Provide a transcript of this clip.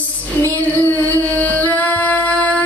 بسم الله.